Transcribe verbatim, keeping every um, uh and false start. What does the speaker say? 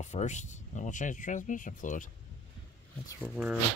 First, then we'll change the transmission fluid. That's where we're.